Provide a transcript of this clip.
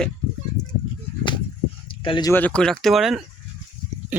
তাহলে যোগাযোগ করে রাখতে পারেন।